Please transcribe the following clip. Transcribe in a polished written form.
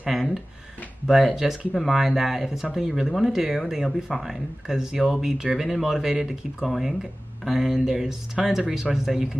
Attend. But just keep in mind that if it's something you really want to do, then you'll be fine because you'll be driven and motivated to keep going. And there's tons of resources that you can